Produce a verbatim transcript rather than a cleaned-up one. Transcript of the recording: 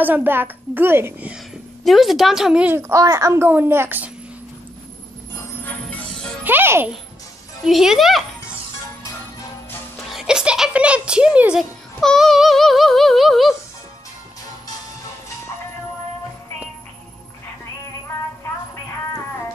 I'm back. Good. There was the downtown music. Alright, I'm going next. Hey! You hear that? It's the F N F two music. Oh!